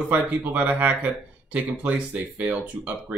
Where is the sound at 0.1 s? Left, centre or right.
Right.